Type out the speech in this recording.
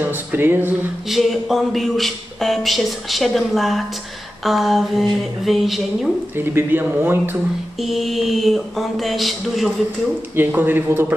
Anos preso. Że on był przez 7 lat w więzieniu. Ele bebia muito. I on też dużo wypił. E aí quando ele voltou para